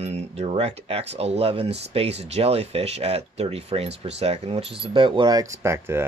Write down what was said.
DirectX 11 Space Jellyfish at 30 frames per second, which is about what I expected.